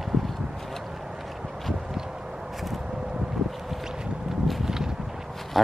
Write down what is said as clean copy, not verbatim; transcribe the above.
I